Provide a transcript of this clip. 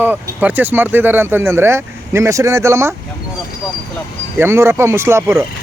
Purchase ಮಾಡ್ತಿದ್ದಾರೆ ಅಂತಂದ್ರೆ ನಿಮ್ಮ ಹೆಸರು ಏನೈತಲ್ಲಮ್ಮ? ಯಮ್ನೂರಪ್ಪ ಮುಸ್ಲಾಪುರ್.